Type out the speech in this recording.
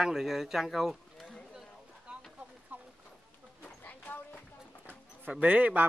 Để Trang câu. Phải bế bà.